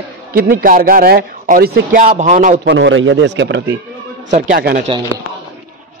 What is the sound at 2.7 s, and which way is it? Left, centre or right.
Speech, right.